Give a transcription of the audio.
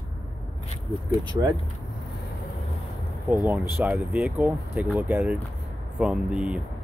With good tread. Pull along the side of the vehicle, take a look at it from the